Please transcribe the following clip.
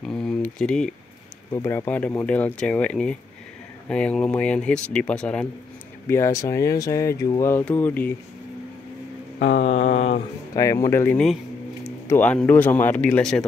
Jadi beberapa ada model cewek nih, nah, yang lumayan hits di pasaran. Biasanya saya jual tuh di kayak model ini tuh Ando sama Ardiles ya.